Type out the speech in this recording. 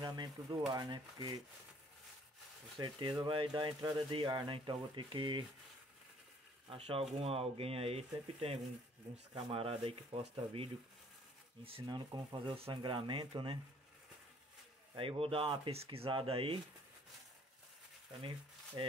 Sangramento do ar, né? Porque com certeza vai dar entrada de ar, né? Então vou ter que achar alguém aí. Sempre tem alguns camaradas aí que posta vídeo ensinando como fazer o sangramento, né? Aí vou dar uma pesquisada aí. Também.